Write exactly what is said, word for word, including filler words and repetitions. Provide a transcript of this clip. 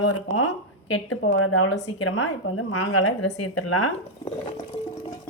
இருக்கும், கெட்டு போகாது அவ்வளோ சீக்கிரமாக. இப்போ வந்து மாங்காயில் இதில் சேர்த்துடலாம்.